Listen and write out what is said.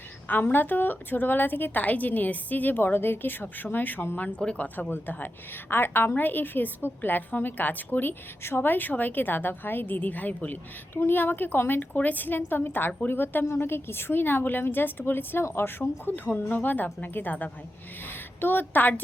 আমরা তো ছোটোবেলা থেকে তাই জেনে এসেছি যে বড়োদেরকে সবসময় সম্মান করে কথা বলতে হয়। আর আমরা এই ফেসবুক প্ল্যাটফর্মে কাজ করি, সবাই সবাইকে দাদা ভাই, দিদি ভাই বলি। তো উনি আমাকে কমেন্ট করেছিলেন, তো আমি তার পরিবর্তে আমি ওনাকে কিছুই না বলে আমি জাস্ট বলেছিলাম অসংখ্য ধন্যবাদ আপনাকে দাদা ভাই। তো তার।